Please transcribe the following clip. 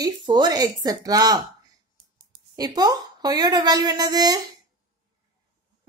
4 etcetera. இப்போ ஒய்யோட value என்னது?